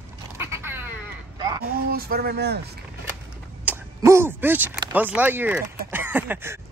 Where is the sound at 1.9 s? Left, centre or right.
Right.